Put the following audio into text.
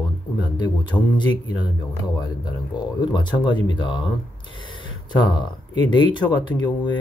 오면 안 되고 정직이라는 명사가 와야 된다는 거. 이것도 마찬가지입니다. 자, 이 nature 같은 경우에.